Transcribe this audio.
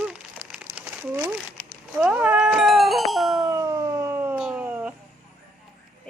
โอ้โอ้